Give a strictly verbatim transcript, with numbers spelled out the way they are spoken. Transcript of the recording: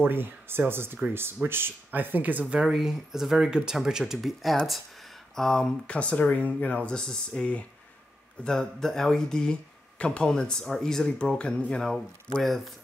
forty Celsius degrees, which I think is a very is a very good temperature to be at, um, considering, you know, this is a the the L E D components are easily broken, you know, with